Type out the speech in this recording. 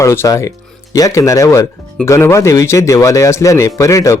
वाळूचा आहे. या किनाऱ्यावर गणबा देवीचे देवालय असल्याने पर्यटक.